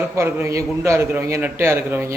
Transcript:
கருப்பாக இருக்கிறவங்க, குண்டாக இருக்கிறவங்க, நெட்டையாக இருக்கிறவங்க.